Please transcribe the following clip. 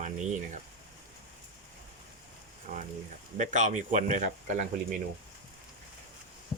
มาณนี้นะครับ ประมาณนี้นะครับ background มีควันด้วยครับกำลังผลิตเมนู